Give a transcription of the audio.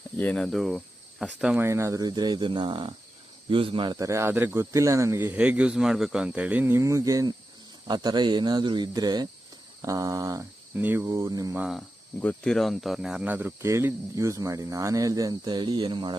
ಏನದು ಅಸ್ತಮ ಏನಾದರೂ ಇದ್ದರೆ ಇದನ್ನು ಯೂಸ್ ಮಾಡ್ತಾರೆ. ಆದರೆ ಗೊತ್ತಿಲ್ಲ ನನಗೆ ಹೇಗೆ ಯೂಸ್ ಮಾಡಬೇಕು ಅಂತೇಳಿ. ನಿಮಗೆ ಆ ಥರ ಏನಾದರೂ ಇದ್ದರೆ ನೀವು ನಿಮ್ಮ ಗೊತ್ತಿರೋ ಅಂಥವ್ರನ್ನ ಯಾರನ್ನಾದ್ರೂ ಕೇಳಿ ಯೂಸ್ ಮಾಡಿ. ನಾನು ಹೇಳ್ದೆ ಅಂತ ಹೇಳಿ ಏನು ಮಾಡೋಕ್ಕೆ.